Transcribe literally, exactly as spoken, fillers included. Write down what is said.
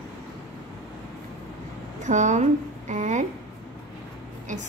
Thumb and